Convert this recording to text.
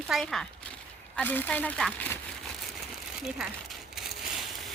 ใส่ค่ะ เอาดินใส่นะจ๊ะ นี่ค่ะ